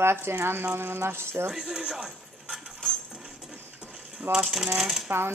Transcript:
Left, and I'm the only one left still. Lost in there. Found.